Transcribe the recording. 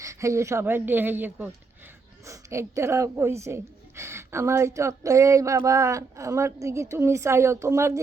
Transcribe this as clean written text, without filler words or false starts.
হেয়ে সবাই দিয়ে হেয়ে কই, এইটারাও কইছে আমার এই তত্ত্ব, এই বাবা আমার দিকে তুমি চাইও, তোমার।